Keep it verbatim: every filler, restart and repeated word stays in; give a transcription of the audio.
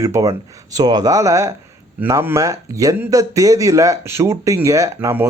இருப்பவன். ஸோ அதால் நம்ம எந்த தேதியில் ஷூட்டிங்கை நம்ம.